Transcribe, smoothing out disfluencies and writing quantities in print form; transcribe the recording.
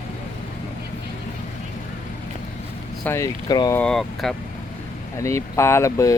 ไส้กรอกครับ อันนี้ปลาระเบิ